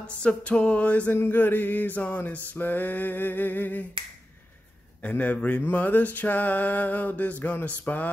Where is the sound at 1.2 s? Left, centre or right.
Left.